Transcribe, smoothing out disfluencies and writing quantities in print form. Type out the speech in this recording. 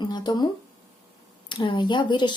Тому я вирішила.